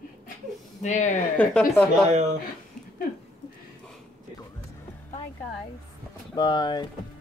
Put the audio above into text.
There. Smile. Bye, guys. Bye.